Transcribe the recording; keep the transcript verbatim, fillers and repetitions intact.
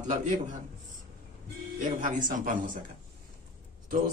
मतलब एक भाग एक भाग ही संपन्न हो सका। तो।